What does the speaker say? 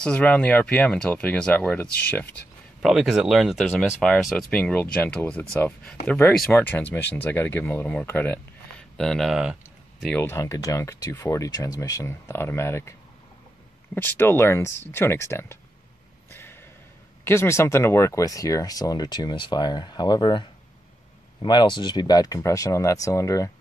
This is around the RPM until it figures out where to shift. Probably because it learned that there's a misfire, so it's being real gentle with itself. They're very smart transmissions. I got to give them a little more credit than the old hunk of junk 240 transmission, the automatic, which still learns to an extent. Gives me something to work with here, cylinder 2 misfire. However, it might also just be bad compression on that cylinder.